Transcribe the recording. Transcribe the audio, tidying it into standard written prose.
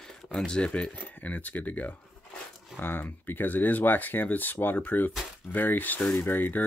Unzip it, and it's good to go. Because it is wax canvas, waterproof, very sturdy, very durable.